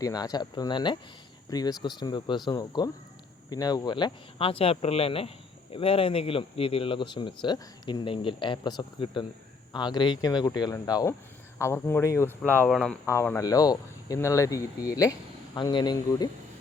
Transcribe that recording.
ആ ചാപ്റ്ററിൽ തന്നെ previous question papers നോക്കും. പിന്നെ അതുപോലെ ആ ചാപ്റ്ററിൽ തന്നെ വേറെ ഏതെങ്കിലും രീതിയിലുള്ള ക്വസ്റ്റ്യൻസ് ഉണ്ടെങ്കിൽ എ പ്ലസ് ഒക്കെ കിട്ടും ആഗ്രഹിക്കുന്ന കുട്ടികളുണ്ടാവും. അവർക്കും കൂടി യൂസ്ഫുൾ ആവണമല്ലോ എന്നുള്ള രീതിയിൽ അങ്ങനെയും കൂടി.